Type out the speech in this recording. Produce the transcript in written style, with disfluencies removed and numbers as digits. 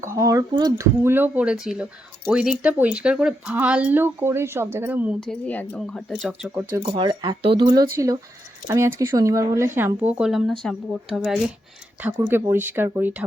ঘর পুরো ধুলো পড়েছিল, ওই দিকটা পরিষ্কার করে ভালো করে সব জায়গাটা মুছে দিয়ে একদম ঘরটা চকচক করছে। ঘর এত ধুলো ছিল। আমি আজকে শনিবার বলে শ্যাম্পুও করলাম না, শ্যাম্পু করতে হবে আগে, ঠাকুরকে পরিষ্কার করি।